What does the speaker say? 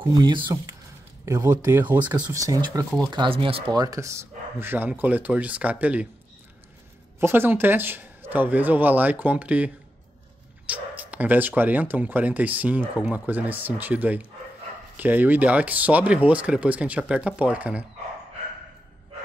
Com isso, eu vou ter rosca suficiente para colocar as minhas porcas já no coletor de escape ali. Vou fazer um teste, talvez eu vá lá e compre, ao invés de 40, um 45, alguma coisa nesse sentido aí. Que aí o ideal é que sobre rosca depois que a gente aperta a porca, né?